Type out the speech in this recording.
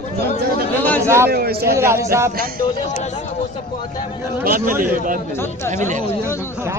बाद में लीजिए, बाद में।